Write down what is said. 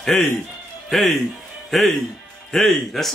Hey, hey, hey, hey. That's